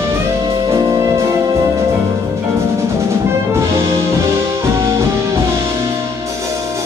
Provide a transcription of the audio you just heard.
(no speech)